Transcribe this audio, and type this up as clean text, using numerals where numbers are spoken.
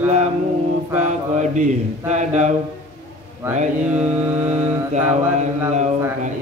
Aslamu faqad ihtadaw wa in tawallaw fa.